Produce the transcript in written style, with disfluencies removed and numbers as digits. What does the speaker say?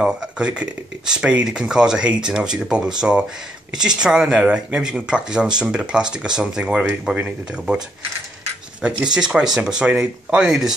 Because speed, it can cause a heat and obviously the bubble. So it's just trial and error. Maybe you can practice on some bit of plastic or something, or whatever you need to do. But it's just quite simple. So all you need is